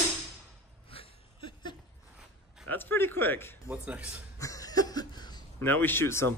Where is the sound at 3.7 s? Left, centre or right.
Centre.